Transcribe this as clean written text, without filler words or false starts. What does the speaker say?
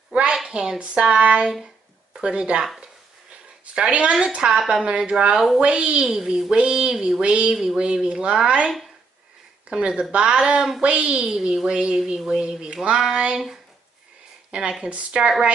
Right hand side, put a dot. Starting on the top, I'm going to draw a wavy, wavy, wavy, wavy line. Come to the bottom, wavy, wavy, wavy line. And I can start right